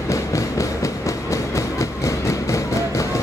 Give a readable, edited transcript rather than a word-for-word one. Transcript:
(no speech)